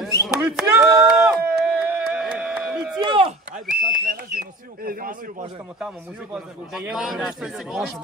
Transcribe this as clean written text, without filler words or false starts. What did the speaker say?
Policija! Policija! Ajde, sad prelazimo svi u kafanu i puštamo tamo muziku. Da jedemo.